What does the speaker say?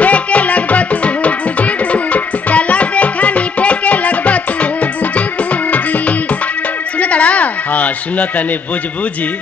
फेके लगब तू बुझबू, चला देखानी फेके लगब तू बुझबूजी। सुन तड़ा? हाँ, सुना तने बुझबूजी।